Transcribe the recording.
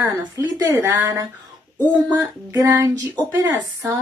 Lideraram uma grande operação.